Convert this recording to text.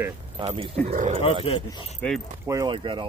I'm used to these kind of dogs. Okay. They play like that all.